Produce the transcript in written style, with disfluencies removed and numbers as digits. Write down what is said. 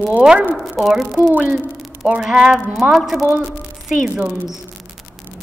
Warm or cool or have multiple seasons.